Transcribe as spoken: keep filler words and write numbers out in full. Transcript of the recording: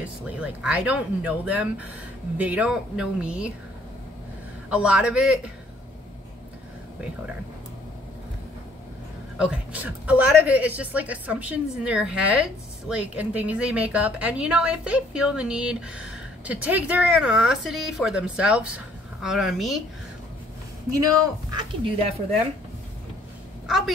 Like, I don't know them. They don't know me. A lot of it, wait, hold on. Okay. A lot of it is just like assumptions in their heads, like, and things they make up. And you know, if they feel the need to take their animosity for themselves out on me, you know, I can do that for them. I'll be